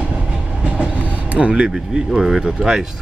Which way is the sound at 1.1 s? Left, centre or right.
Right.